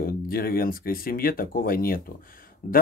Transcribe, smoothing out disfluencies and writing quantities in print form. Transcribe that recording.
деревенской семье такого нету. Да,